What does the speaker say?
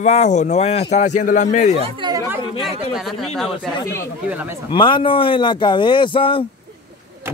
Abajo, no vayan a estar haciendo las medias. Manos en la cabeza.